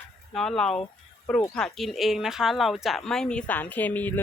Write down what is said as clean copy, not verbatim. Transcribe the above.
เนาะเราปลูกผักกินเองนะคะ เราจะไม่มีสารเคมีเลย